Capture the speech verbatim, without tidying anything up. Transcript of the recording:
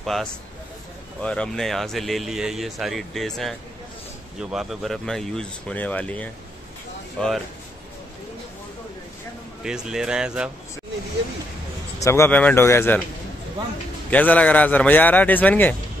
पास, और हमने यहाँ से ले ली है। ये सारी ड्रेस हैं जो वहाँ पे बर्फ़ में यूज़ होने वाली हैं, और ड्रेस ले रहे हैं सब। सबका पेमेंट हो गया सर। कैसा लग रहा है सर, मज़ा आ रहा है ड्रेस पहन के?